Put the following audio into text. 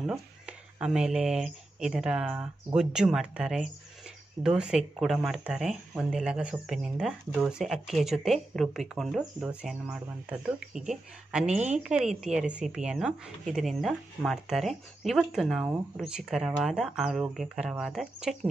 ಆಮೇಲೆ ಇದರ ಗೊಜ್ಜು ಮಾಡ್ತಾರೆ, ದೋಸೆ ಕೂಡ ಮಾಡ್ತಾರೆ. ಒಂದೆಲಗ ಸೊಪ್ಪಿನಿಂದ ದೋಸೆ ಅಕ್ಕಿಯ ಜೊತೆ ರುಬ್ಬಿಕೊಂಡು ದೋಸೆಯನ್ನು ಮಾಡುವಂಥದ್ದು. ಹೀಗೆ ಅನೇಕ ರೀತಿಯ ರೆಸಿಪಿಯನ್ನು ಇದರಿಂದ ಮಾಡ್ತಾರೆ. ಇವತ್ತು ನಾವು ರುಚಿಕರವಾದ ಆರೋಗ್ಯಕರವಾದ ಚಟ್ನಿ.